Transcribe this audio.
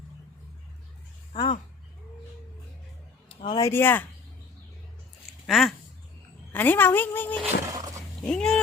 เอา อะไรเดีย อ่ะ อันนี้มาวิ่งวิ่งวิ่ง วิ่งเร็ว.